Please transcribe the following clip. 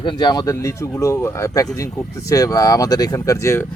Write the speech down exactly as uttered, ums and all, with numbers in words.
দেখেন যে আমাদের লিচুগুলো প্যাকেজিং করতেছে বা আমাদের এখানকার যে।